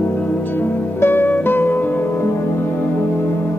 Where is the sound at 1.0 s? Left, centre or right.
Left.